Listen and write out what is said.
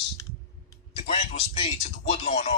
The grant was paid to the Woodlawn.